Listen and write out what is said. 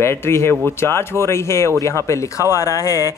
Battery है वो charge हो रही है और यहाँ पे लिखा हुआ आ रहा है।